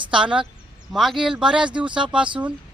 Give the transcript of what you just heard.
स्थानक मागील बऱ्याच दिवसापासून.